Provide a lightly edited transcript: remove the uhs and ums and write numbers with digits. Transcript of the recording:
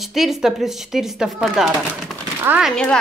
400 плюс 400 в подарок. А, Мила.